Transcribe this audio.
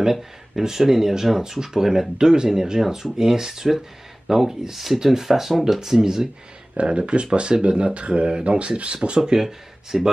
Mettre une seule énergie en dessous, je pourrais mettre deux énergies en dessous, et ainsi de suite. Donc, c'est une façon d'optimiser le plus possible notre... Donc, c'est pour ça que c'est